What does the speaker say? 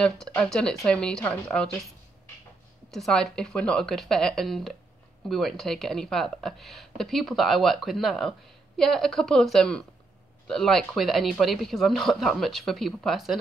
I've done it so many times, I'll just decide if we're not a good fit and we won't take it any further. The people that I work with now, yeah, a couple of them, like with anybody, because I'm not that much of a people person.